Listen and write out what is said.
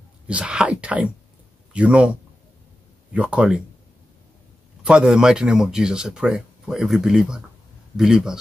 It's high time you know your calling. Father, in the mighty name of Jesus, I pray for every believer.